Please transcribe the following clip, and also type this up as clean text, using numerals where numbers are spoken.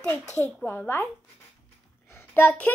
Cake one, right? The